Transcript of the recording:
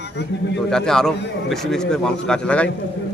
তো যাতে আরও বেশি বেশি করে মানুষ গাছ লাগায়।